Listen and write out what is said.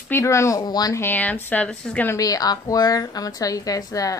Speed run with one hand, so this is gonna be awkward. I'm gonna tell you guys that.